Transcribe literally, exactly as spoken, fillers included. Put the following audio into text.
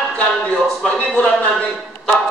Dia sebab ini bulan Nabi. Tak.